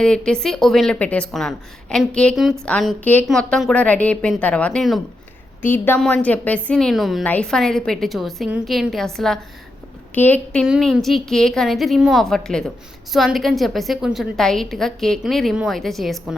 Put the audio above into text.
పెట్టేసి ఓవెన్లో పెట్టేసుకున్నాను. And cake mix and cake మొత్తం కూడా రెడీ అయిపోయిన తర్వాత నేను తీద్దాము అని చెప్పేసి నేను నైఫ్ అనేది పెట్టి చూసి ఇంకేంటి అసలు కేక్ టిన్ నుంచి కేక్ అనేది రిమూవ్ అవ్వట్లేదు. సో అందుకని చెప్పేసి కొంచెం టైట్గా కేక్ని రిమూవ్ అయితే చేసుకున్నాను.